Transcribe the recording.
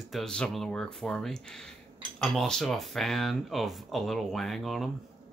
It does some of the work for me. I'm also a fan of a little wang on them.